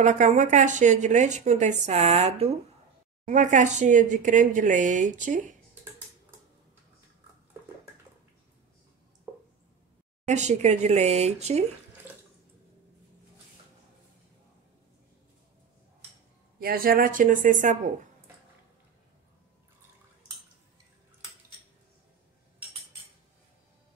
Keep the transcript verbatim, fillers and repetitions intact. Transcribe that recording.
Colocar uma caixinha de leite condensado, uma caixinha de creme de leite, uma xícara de leite e a gelatina sem sabor.